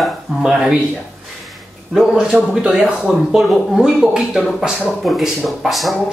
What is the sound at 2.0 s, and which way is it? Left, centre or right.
Speech, centre.